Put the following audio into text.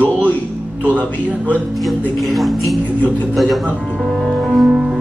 Hoy todavía no entiende que es a ti que Dios te está llamando.